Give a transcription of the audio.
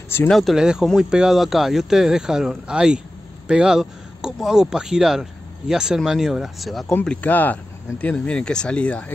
Si un auto les dejo muy pegado acá y ustedes dejaron ahí pegado, ¿cómo hago para girar y hacer maniobra? Se va a complicar, ¿me entienden? Miren qué salida.